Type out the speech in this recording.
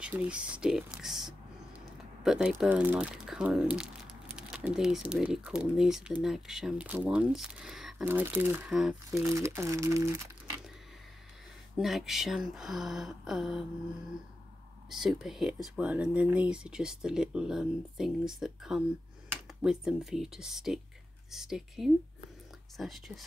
Actually sticks, but they burn like a cone. And these are really cool. And these are the Nag Champa ones. And I do have the Nag Champa Super Hit as well. And then these are just the little things that come with them for you to stick the stick in. So that's just